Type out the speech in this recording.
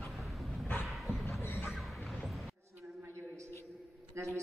Personas mayores. Las